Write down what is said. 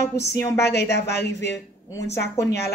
Tankou si yon bagay ta va rive moun sa kounye a.